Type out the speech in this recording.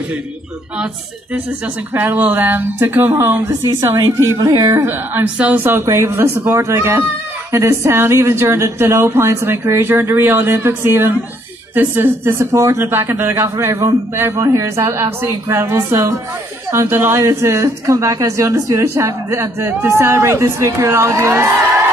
Oh, this is just incredible to come home to see so many people here. I'm so, so grateful for the support that I get in this town, even during the low points of my career, during the Rio Olympics even. The support and the backing that I got from everyone here is absolutely incredible. So I'm delighted to come back as the undisputed champion and to celebrate this victory with all of you.